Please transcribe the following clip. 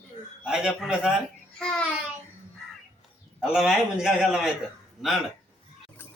Hi చెప్పండి sir. Hi. వెళ్దామా? ముందుకు వెళ్దాం అయితే నాండి.